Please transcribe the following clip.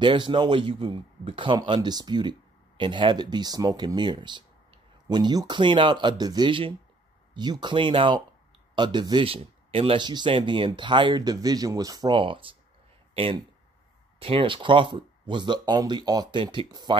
There's no way you can become undisputed and have it be smoke and mirrors. When you clean out a division, you clean out a division. Unless you're saying the entire division was frauds and Terence Crawford was the only authentic fighter.